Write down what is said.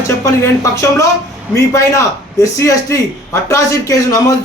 చెప్పని లేని పక్షంలో మీ పైన SC ST atrocity case నమోదు.